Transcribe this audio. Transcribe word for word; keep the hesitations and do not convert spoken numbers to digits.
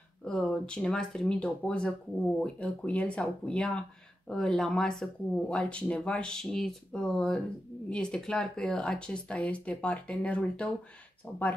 Cineva îți trimite o poză cu, cu el sau cu ea la masă cu altcineva și este clar că acesta este partenerul tău sau partenerul.